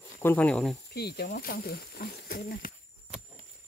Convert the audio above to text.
คนฟังนี่ออกเนี่ย พี่จะมาฟังพี่ อ่ะ เห็นไหม